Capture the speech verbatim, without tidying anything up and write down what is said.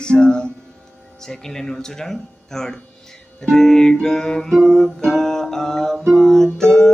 Sa. Second line also done. Third, Re ga ma ga a ma da.